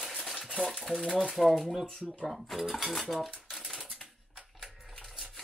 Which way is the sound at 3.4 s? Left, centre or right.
Centre.